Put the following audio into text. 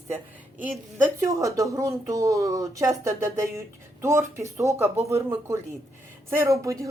І до цього до ґрунту часто додають торф, пісок або вермикуліт. Це робить